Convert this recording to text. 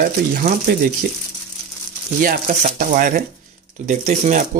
तो यहाँ पे देखिए ये आपका साटा वायर है। तो देखते हैं इसमें आपको।